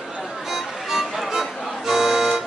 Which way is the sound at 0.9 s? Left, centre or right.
Centre.